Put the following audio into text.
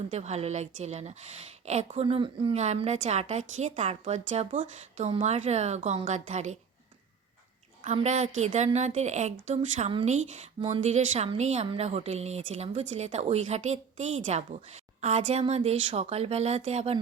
শুনতে ভালো লাগছিল না। এখনও আমরা চাটা খেয়ে তারপর যাব তোমার গঙ্গার ধারে। আমরা কেদারনাথের একদম সামনেই, মন্দিরের সামনেই আমরা হোটেল নিয়েছিলাম, বুঝলে? তা ওই ঘাটেতেই যাব। আজ আমাদের সকালবেলাতে আবার।